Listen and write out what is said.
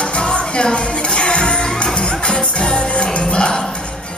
Ja.